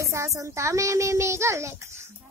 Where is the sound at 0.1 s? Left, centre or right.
Right.